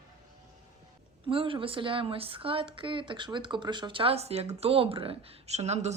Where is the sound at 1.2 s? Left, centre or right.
Centre.